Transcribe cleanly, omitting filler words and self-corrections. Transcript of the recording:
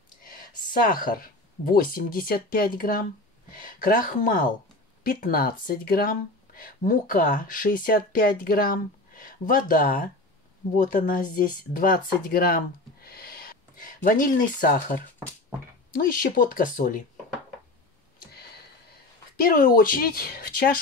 Сахар 85 грамм, крахмал 15 грамм, мука 65 грамм, вода, вот она здесь, 20 грамм, ванильный сахар, ну и щепотка соли. В первую очередь в чашу